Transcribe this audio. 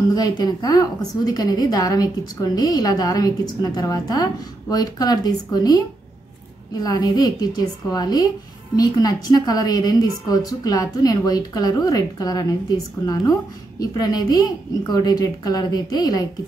ముందుగా అయితే కనుక ఒక సూదికి అనేది దారం ఎక్కించుకోండి. ఇలా దారం ఎక్కించుకున్న తర్వాత వైట్ కలర్ తీసుకొని ఇలా అనేది ఎక్కించేసుకోవాలి. మీకు నచ్చిన కలర్ ఏదైనా తీసుకోవచ్చు క్లాత్. నేను white colour, red colour అనేది తీసుకున్నాను. ఇప్పుడు అనేది ఇంకోటి రెడ్ కలర్ది అయితే ఇలా.